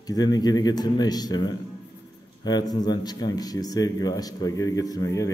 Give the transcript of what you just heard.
Gideni geri getirme işlemi, hayatınızdan çıkan kişiyi sevgi ve aşkla geri getirmeye yarayan